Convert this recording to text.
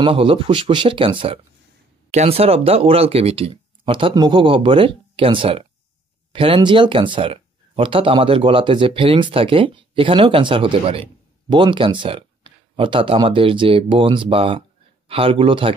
হলো ফুসফুসের cancer. Cancer of the oral cavity অর্থাৎ মুখগহ্বরের cancer. Pharyngeal cancer অর্থাৎ আমাদের গলাতে যে ফেরিংস থাকে এখানেও ক্যান্সার হতে পারে। বোন ক্যান্সার অর্থাৎ আমাদের যে বোনস বা হাড়গুলো থাকে।